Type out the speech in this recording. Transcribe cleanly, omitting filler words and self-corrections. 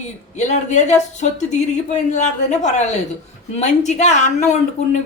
ఇలాంటిది ఏదో సొత్తు తిరిగిపోయింది లాంటిదైనా పర్వాలేదు, మంచిగా అన్నం వండుకునే.